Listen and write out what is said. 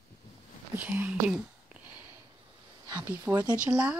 Happy 4th of July.